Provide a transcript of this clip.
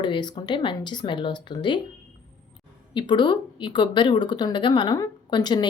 వేసుకుంటే మంచి స్మెల్ వస్తుంది. ఇప్పుడు ఈ కొబ్బరి ఉడుకుతుండగా మనం కొంచెం